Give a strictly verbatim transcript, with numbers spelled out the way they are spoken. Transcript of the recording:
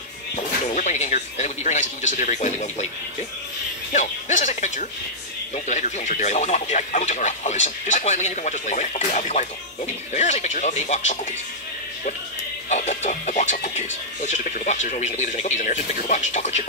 No, no, we're playing a game here, and it would be very nice if you would just sit there very quietly while we play. Okay? Now, this is a picture. Don't uh, have your feelings hurt there. I hope. No, no, I'm okay. I, I will just, All right. I'll listen. Just sit quietly and you can watch us play, right? Okay, I'll be quiet though. Okay. Now, here's a picture of a box. Of cookies. What? Uh, that, uh, a box of cookies. Well, it's just a picture of a box. There's no reason to believe there's any cookies in there. It's just a picture of a box. Chocolate chip.